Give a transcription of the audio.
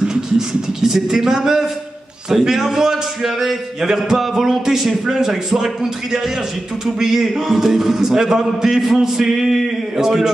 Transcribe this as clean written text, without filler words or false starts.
C'était qui? C'était qui? C'était ma meuf. Ça fait un mois que je suis avec. Il y avait repas à volonté chez Flunch avec soirée country derrière, j'ai tout oublié. Mais t'avais pris tes Elle va me défoncer. Est-ce que